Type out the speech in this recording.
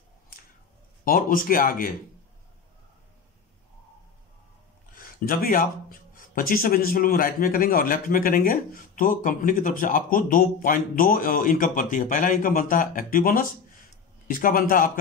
और उसके आगे जब भी आप 2500 business volume right में करेंगे और लेफ्ट में करेंगे तो कंपनी की तरफ से आपको 2.2 इनकम पड़ती है। पहला इनकम बनता है एक्टिव बोनस, इसका बनता है आपका।